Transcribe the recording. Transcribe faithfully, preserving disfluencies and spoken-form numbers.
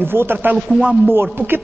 Vou tratá-lo com amor. Porque